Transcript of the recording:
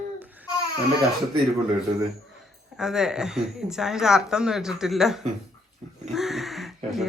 എന്റെ കഷത്തി ഇരിപ്പുണ്ട് കേട്ടോ ഇത്. അതെ, ഇച്ചാൻ ഷർട്ടൊന്നും ഇട്ടിട്ടില്ല.